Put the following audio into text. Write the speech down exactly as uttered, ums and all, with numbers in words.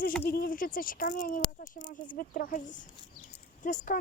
Żeby nie wrzucać kamieni, bo to się może zbyt trochę z- źle skończyć.